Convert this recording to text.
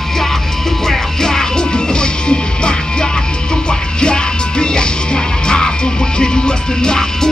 Guy, the brown guy who you point to, my guy, the white guy. The X kind of eye for a kid you less than not.